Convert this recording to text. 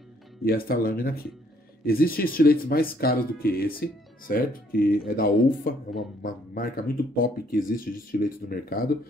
E esta lâmina aqui. Existem estiletes mais caros do que esse, certo? Que é da Olfa, é uma marca muito top que existe de estiletes no mercado.